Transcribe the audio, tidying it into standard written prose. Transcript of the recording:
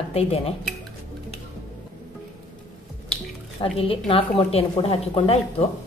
ಹಾಕ್ತಾ ಇದ್ದೇನೆ. ಹಾಗೆ ಇಲ್ಲಿ 4 ಮೊಟ್ಟೆಯನ್ನು ಕೂಡ ಹಾಕಿಕೊಂಡಾಯಿತು.